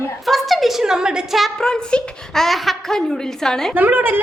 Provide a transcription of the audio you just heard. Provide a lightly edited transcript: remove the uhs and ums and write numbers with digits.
First dish നമ്മുടെ ചാപ്രോൺ സിക് hakka noodles ആണ്. നമ്മളിവിടെ.